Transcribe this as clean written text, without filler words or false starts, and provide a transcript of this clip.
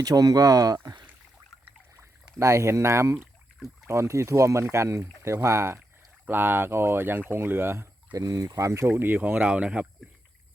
ชมก็ได้เห็นน้ำ ตอนที่ท่วมเหมือนกัน แต่ว่าปลาก็ยังคงเหลือเป็นความโชคดีของเรานะครับ